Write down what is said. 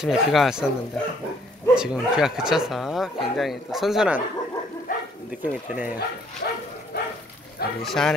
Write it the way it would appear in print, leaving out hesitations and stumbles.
아침에 비가 왔었는데 지금은 비가 그쳐서 굉장히 또 선선한 느낌이 드네요. 우리.